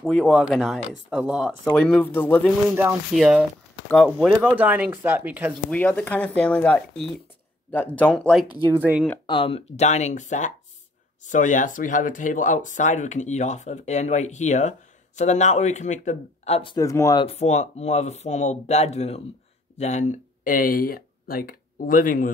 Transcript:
We organized a lot. So we moved the living room down here, got rid of our dining set because we are the kind of family that don't like using dining sets. So yes, we have a table outside we can eat off of, and right here. So then that way we can make the upstairs more of a formal bedroom than a, like, living room.